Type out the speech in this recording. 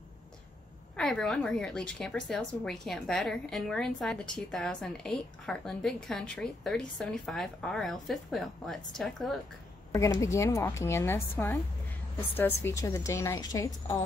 Hi everyone, we're here at Leech Camper Sales where we camp better, and we're inside the 2008 Heartland Big Country 3075 RL fifth wheel. Let's take a look. We're going to begin walking in this one. This does feature the day-night shades all